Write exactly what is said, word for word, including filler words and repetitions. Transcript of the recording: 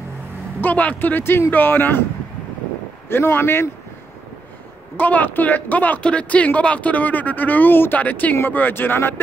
Go back to the thing, down. You know what I mean? Go back to the go back to the thing, go back to the, the, the, the root of the thing, my virgin, and